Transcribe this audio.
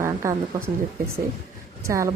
అంటే అందుకోసం చెప్పేసి చాలా.